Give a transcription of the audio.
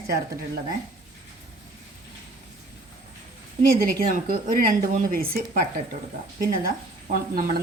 ചേർത്തിട്ടുള്ളത്. ഇനി ഇതിലേക്ക് നമുക്ക് ഒരു 2-3 പീസ് പട്ട ഇട്ട് കൊടുക്കാം. പിന്നെ അതാ നമ്മുടെ